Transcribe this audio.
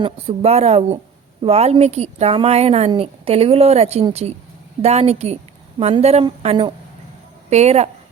సుబ్బారావు వాల్మీకి రామాయణాన్ని తెలుగులో రచించి దానికి మందరం అను పేర.